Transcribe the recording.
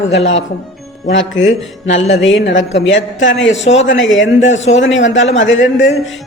கனவுகளாகும். உனக்கு நல்லதே நடக்கும். எத்தனை சோதனை, எந்த சோதனை வந்தாலும் அதிலிருந்து